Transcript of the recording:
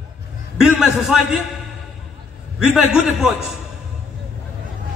Build my society with my good approach.